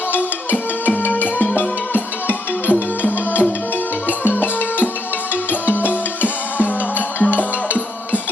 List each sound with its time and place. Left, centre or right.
0.1 s music: left